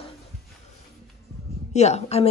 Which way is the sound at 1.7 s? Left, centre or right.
Left.